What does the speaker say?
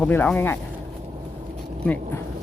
ผมนี่แหละเอาง่ายๆ นี่